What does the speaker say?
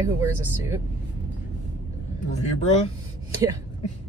Who wears a suit. Reviewbrah? Yeah.